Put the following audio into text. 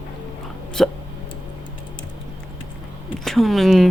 ช่วงหนึ่ง